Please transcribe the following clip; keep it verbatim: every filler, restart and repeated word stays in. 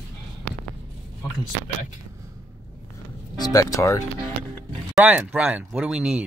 Fucking speck. Spectard. Brian, Brian, what do we need?